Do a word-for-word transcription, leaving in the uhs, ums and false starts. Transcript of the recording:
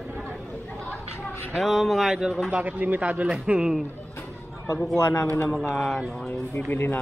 Ayun mga idol kung bakit limitado lang yung pagkukuha namin ng mga ano, yung bibili namin.